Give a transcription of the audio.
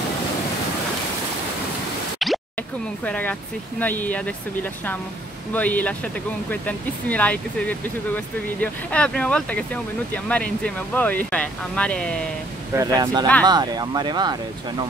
E comunque ragazzi, noi adesso vi lasciamo. Voi lasciate comunque tantissimi like se vi è piaciuto questo video. È la prima volta che siamo venuti a mare insieme a voi. Cioè, a mare per andare a mare, a mare mare, cioè non